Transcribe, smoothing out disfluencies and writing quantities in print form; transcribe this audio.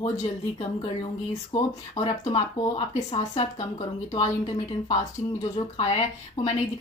बहुत जल्दी कम कर लूँगी इसको, और अब तो मैं आपको आपके साथ साथ कम करूँगी। तो आज इंटरमिटेंट फास्टिंग में जो जो खाया है वो मैंने।